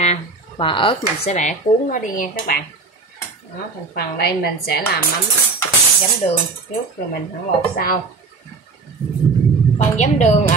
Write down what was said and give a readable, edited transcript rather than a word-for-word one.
Và ớt mình sẽ bẻ cuốn nó đi nha các bạn. Đó, thành phần đây mình sẽ làm mắm giấm đường trước rồi mình hãng bột sau. Phần giấm đường.